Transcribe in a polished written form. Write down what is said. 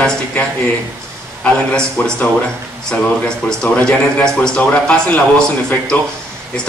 Fantástica. Alan, gracias por esta obra. Salvador, gracias por esta obra. Janet, gracias por esta obra. Pasen la voz, en efecto.